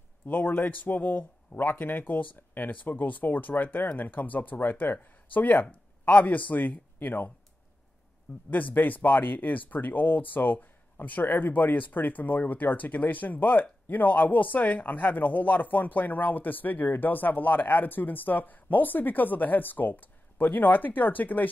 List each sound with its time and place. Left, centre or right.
0.3 s speech: left
8.5 s speech: left